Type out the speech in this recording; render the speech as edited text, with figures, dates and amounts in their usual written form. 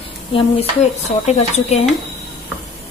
ये हम इसको सौटे कर चुके हैं।